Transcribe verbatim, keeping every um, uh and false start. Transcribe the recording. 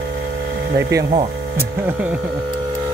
没变化。